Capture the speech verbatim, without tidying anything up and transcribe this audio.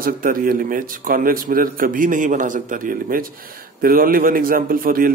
सकता real image, convex mirror कभी नहीं बना सकता real image. There is only one example for real.